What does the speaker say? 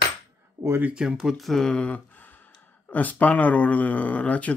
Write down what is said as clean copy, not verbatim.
where you can put a spanner or a ratchet.